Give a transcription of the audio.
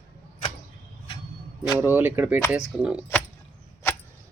రోలు ఇక్కడ పెట్టేసుకున్నాము.